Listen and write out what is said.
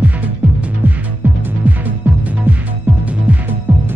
(no speech)